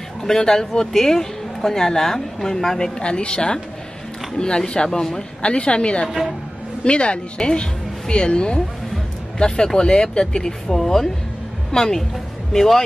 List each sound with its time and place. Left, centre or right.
0.2 s speech: centre
3.0 s a woman's voice: left
6.0 s a woman's voice: centre
6.8 s a woman's voice: left; by 12.8 s centre